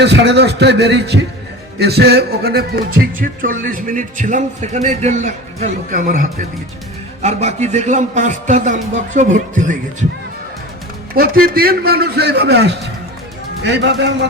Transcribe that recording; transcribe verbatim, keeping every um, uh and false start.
সাড়ে দশটায় বেরিয়েছি, এসে ওখানে পৌঁছেছি, চল্লিশ মিনিট ছিলাম, সেখানে দেড় লাখ টাকা লোকে আমার হাতে দিয়েছে। আর বাকি দেখলাম পাঁচটা দান বাক্স ভর্তি হয়ে গেছে। প্রতিদিন মানুষ এইভাবে আসছে, এইভাবে আমার।